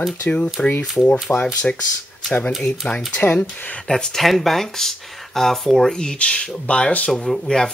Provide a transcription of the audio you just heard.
1, 2, 3, 4, 5, 6, 7, 8, 9, 10. That's 10 banks for each BIOS. So we have